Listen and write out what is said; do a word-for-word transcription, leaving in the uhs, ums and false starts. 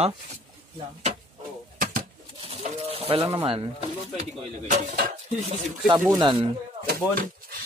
Ha? Okay lang naman. Ano ba pwede ko ilagay dito? Sabunan. Sabon.